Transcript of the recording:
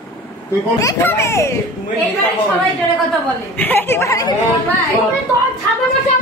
তুই বল। সবাই জোরে কথা বলে।